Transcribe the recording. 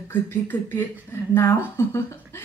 Could pick now.